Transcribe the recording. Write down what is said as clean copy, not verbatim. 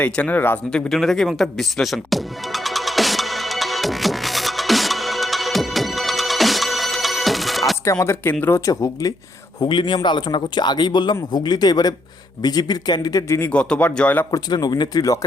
এই চ্যানেলে রাজনৈতিক ভিডিও নিয়ে থাকি এবং তার বিশ্লেষণ। আজকে আমাদের কেন্দ্র হচ্ছে হুগলি। হুগলি নিয়ে আমরা আলোচনা করছি। আগেই বললাম হুগলিতে এবারে বিজেপির ক্যান্ডিডেট যিনি গতবার জয়লাভ করেছিলেন অভিনেত্রী লকেট।